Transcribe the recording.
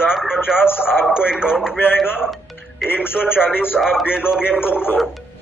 1050 आपको अकाउंट में आएगा, 140 आप दे दोगे कुक को।